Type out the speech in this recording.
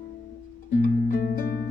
(no speech)